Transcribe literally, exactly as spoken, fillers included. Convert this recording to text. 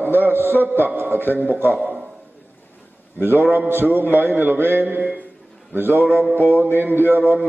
Nasa tak a thleng bawk a. Mizoram chhung mai ni lovin Mizoram pawn India ram.